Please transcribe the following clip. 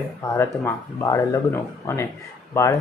ભારતમાં બાળલગ્નો અને બાળ.